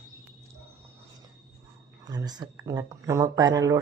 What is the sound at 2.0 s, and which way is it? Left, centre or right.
Speech, centre.